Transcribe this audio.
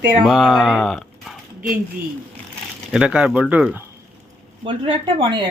বা গেঞ্জি। এটা কার, বল্টুর? বল্টুর একটা, বনের।